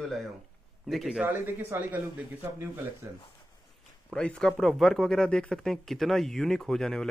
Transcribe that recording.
लाया हूँ। देखिए साड़ी, देखिए साड़ी का लुक देखिए, सब न्यू कलेक्शन। पूरा इसका पूरा वर्क वगैरह देख सकते हैं कितना यूनिक हो जाने वाला।